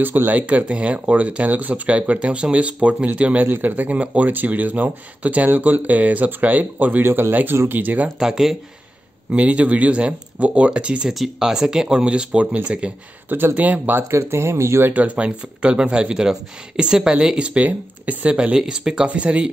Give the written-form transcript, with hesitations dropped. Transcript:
उसको लाइक करते हैं और चैनल को सब्सक्राइब करते हैं, उससे मुझे सपोर्ट मिलती है और मेरा दिल करता है कि मैं और अच्छी वीडियोस बनाऊँ। तो चैनल को सब्सक्राइब और वीडियो का लाइक ज़रूर कीजिएगा ताकि मेरी जो वीडियोस हैं वो और अच्छी से अच्छी आ सकें और मुझे सपोर्ट मिल सके। तो चलते हैं, बात करते हैं MIUI 12.5 की तरफ। इससे पहले इस पे काफ़ी सारी